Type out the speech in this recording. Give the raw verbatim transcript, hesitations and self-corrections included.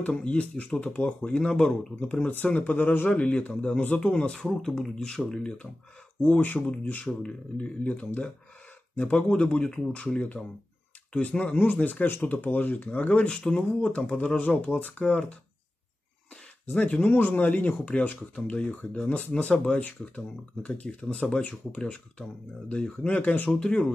Этом есть и что-то плохое. И наоборот, вот, например, цены подорожали летом, да, но зато у нас фрукты будут дешевле летом, овощи будут дешевле летом, да, погода будет лучше летом. То есть нужно искать что-то положительное. А говорить, что ну вот, там подорожал плацкарт. Знаете, ну можно на оленях упряжках там доехать, да, на, на собачках там, на каких-то, на собачьих упряжках там доехать. Ну я, конечно, утрирую.